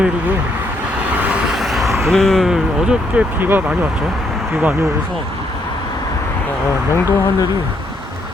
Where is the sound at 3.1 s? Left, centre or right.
Right.